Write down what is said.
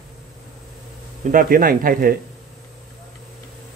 Chúng ta tiến hành thay thế.